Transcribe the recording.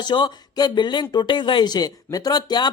છો કે બિલ્ડિંગ તૂટી ગઈ છે. મિત્રો, ત્યાં.